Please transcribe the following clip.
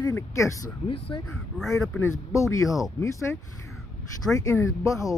In the kisser. Me say? Right up in his booty hole. Me say? Straight in his butthole.